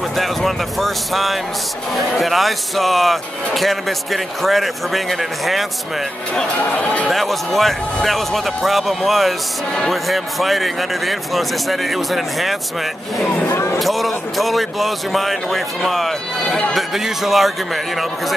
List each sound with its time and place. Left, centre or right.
0.1 s speech: centre
6.6 s speech: left
7.1 s speech: centre
13.7 s speech: centre
16.7 s speech: centre